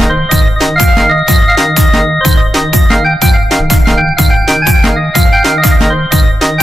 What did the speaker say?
(no speech)